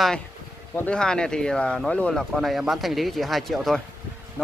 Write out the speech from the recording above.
Con thứ hai này thì là nói luôn là con này em bán thanh lý chỉ 2 triệu thôi.